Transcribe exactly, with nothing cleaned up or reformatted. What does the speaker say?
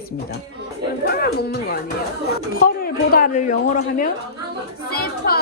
있습니다. 펄을 먹는 거 아니에요? 펄을 보다를 영어로 하면?